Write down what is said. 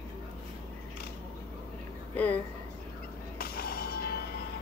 Yeah.